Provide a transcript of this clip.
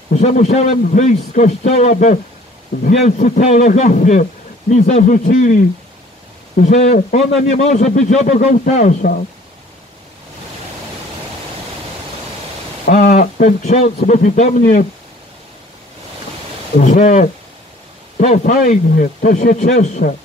Że musiałem wyjść z kościoła, bo wielcy teologowie mi zarzucili, że ona nie może być obok ołtarza. A ten ksiądz mówi do mnie, że to fajnie, to się cieszę.